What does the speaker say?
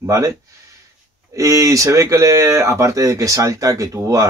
¿Vale? Y se ve que aparte de que salta, que tú